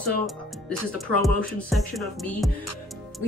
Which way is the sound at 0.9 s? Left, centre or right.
Centre.